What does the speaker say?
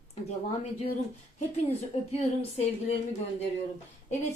Devam ediyorum. Hepinizi öpüyorum, sevgilerimi gönderiyorum. Evet.